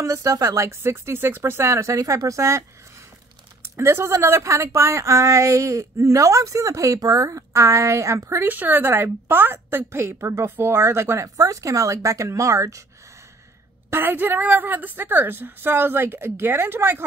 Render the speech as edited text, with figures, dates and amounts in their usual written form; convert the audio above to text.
Of the stuff at like 66% or 75%. This was another panic buy. I know I've seen the paper. I am pretty sure that I bought the paper before, like when it first came out, like back in March. But I didn't remember I had the stickers. So I was like, get into my car.